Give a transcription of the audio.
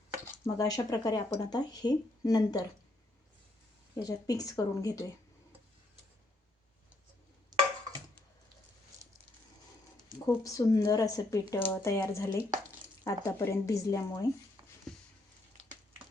मग अशा प्रकारे आपण आता हे नंतर याच्यात मिक्स करून घेतोय. खूप सुंदर असं पीठ तयार झाले आतापर्यंत भिजल्यामुळे.